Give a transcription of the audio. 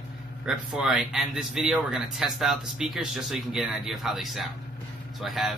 Right before I end this video, we're going to test out the speakers just so you can get an idea of how they sound. So I have